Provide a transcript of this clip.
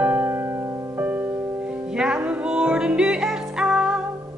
Ja, we worden nu echt oud.